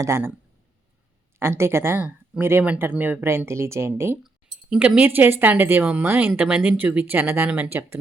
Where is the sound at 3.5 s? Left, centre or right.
Right.